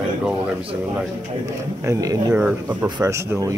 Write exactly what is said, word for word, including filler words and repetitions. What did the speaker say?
Same goal every single night. And, and you're a professional.